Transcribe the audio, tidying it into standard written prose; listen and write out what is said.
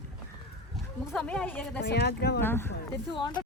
നമുക്ക് സമയമായി ഏകദേശം. തിരിച്ചു പോകണ്ട.